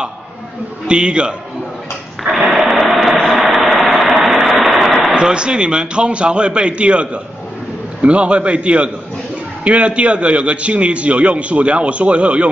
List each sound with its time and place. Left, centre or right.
0.8 s a man's voice: right
2.5 s radio: centre
3.3 s a sound: centre
5.1 s a man's voice: centre